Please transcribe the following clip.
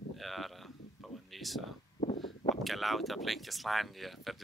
Ir pabandysiu apkeliauti aplink Islandiją per.